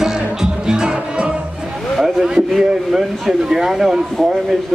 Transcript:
Also ich bin hier in München gerne und freue mich,